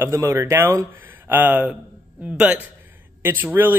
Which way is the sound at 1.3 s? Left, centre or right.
Right.